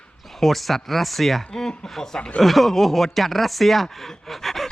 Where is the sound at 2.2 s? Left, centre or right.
Left.